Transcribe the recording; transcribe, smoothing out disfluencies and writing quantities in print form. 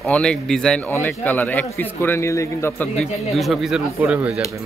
অনেক ডিজাইন, অনেক কালার, এক পিস করে নিলে কিন্তু আপনার 200 পিসের উপরে হয়ে যাবে।